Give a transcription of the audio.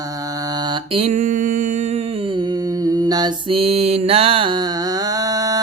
In নাসিনা।